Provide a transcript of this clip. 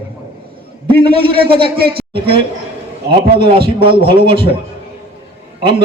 দিনমজুরের কথা কে থেকে আপনাদের আশীর্বাদ ভালোবাসায় আমরা।